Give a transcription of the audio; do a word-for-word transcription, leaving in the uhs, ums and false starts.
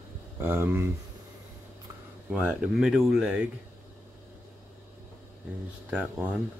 Um, right, the middle leg is that one.